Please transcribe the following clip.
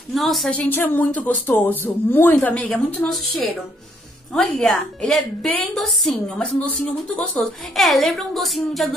Nossa, gente, é muito gostoso. Muito, amiga, é muito nosso cheiro. Olha, ele é bem docinho, mas um docinho muito gostoso. É, lembra um docinho de